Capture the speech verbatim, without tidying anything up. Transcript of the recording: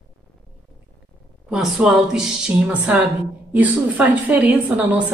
Com a sua autoestima, sabe? Isso faz diferença na nossa